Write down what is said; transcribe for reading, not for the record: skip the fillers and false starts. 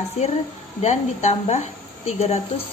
Pasir dan ditambah 300.